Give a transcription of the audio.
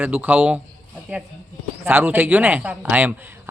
દુખાવો? અત્યારે સારું થઈ ગયું ને? હા, એમ.